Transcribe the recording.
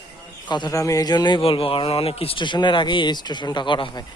কথাটা আমি এই জন্যই বলবো, কারণ অনেক স্টেশনের আগেই এই স্টেশনটা করা হয়।